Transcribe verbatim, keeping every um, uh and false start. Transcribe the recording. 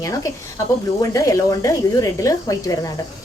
Okay, അപ്പോൾ blue ഉണ്ട്, yellow ഉണ്ട്, ഈ ഒരു റെഡിൽ വൈറ്റ് വരുന്നുണ്ട്.